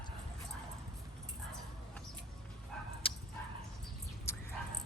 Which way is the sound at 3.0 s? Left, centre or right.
Centre.